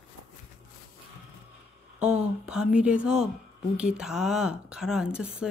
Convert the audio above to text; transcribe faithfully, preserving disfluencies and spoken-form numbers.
어, 밤이라서 목이 다 가라앉았어요.